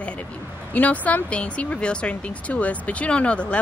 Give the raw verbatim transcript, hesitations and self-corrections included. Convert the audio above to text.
Ahead of you. You know some things, he reveals certain things to us, but you don't know the level.